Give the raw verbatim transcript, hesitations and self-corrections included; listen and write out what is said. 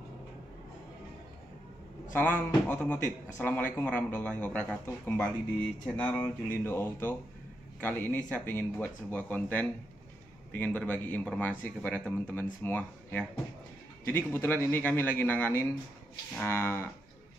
Salam otomotif. Assalamualaikum warahmatullahi wabarakatuh. Kembali di channel Julindo Auto. Kali ini saya ingin buat sebuah konten, ingin berbagi informasi kepada teman-teman semua ya. Jadi kebetulan ini kami lagi nanganin uh,